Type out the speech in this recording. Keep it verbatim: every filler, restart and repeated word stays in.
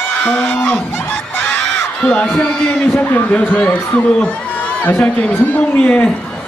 어, 곧 아시안 게임이 시작되는데요. 저희 엑소도 아시안 게임이 성공리에.